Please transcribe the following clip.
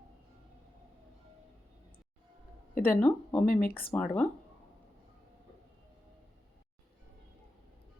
ಇದನ್ನು ಒಮ್ಮೆ ಮಿಕ್ಸ್ ಮಾಡುವ.